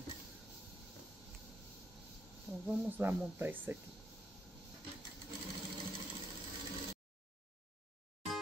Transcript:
Então, vamos lá montar isso aqui.